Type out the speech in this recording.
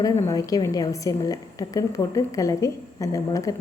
நம்ம வைக்க வேண்டிய அவசியம் இல்லை. டக்குன்னு போட்டு கிளறி அந்த முளைக்கட்டின.